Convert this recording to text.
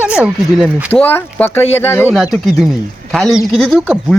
એવું કીધું લે મેં? તો પકડાઈ ગયા તા. એવું નાતું કીધું મેં, ખાલી એમ કીધું તું કે ભૂલ.